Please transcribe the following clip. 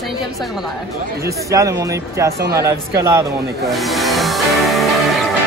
5e secondaire. Et je suis fier de mon implication dans la vie scolaire de mon école.